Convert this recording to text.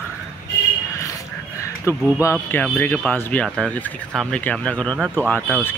तो बूबा अब कैमरे के पास भी आता है, इसके सामने कैमरा करो ना तो आता है उसके।